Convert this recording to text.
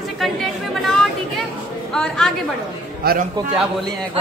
Content में बनाओ, ठीक है, और आगे बढ़ो। और हमको क्या बोली है?